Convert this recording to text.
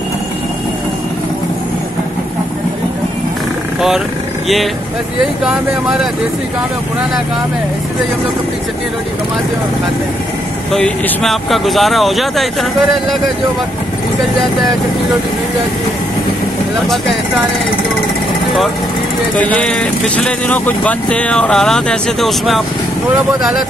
और ये बस यही काम है हमारा, देसी काम है, पुराना काम है, इसीलिए हम लोग अपनी चटनी रोटी कमाते हैं और खाते हैं। तो इसमें आपका गुजारा हो जाता है इतना? शुक्र है अल्लाह का, जो वक्त निकल जाता है, चटनी रोटी मिल जाती है। अल्लाह पाक का एहसान है जो। तो ये पिछले दिनों कुछ बंद थे और हालात ऐसे थे, उसमें आप थोड़ा बहुत हालात।